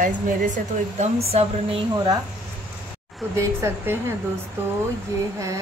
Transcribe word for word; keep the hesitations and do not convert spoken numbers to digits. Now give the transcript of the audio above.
Guys मेरे से तो एकदम सब्र नहीं हो रहा। तो देख सकते हैं दोस्तों, ये है।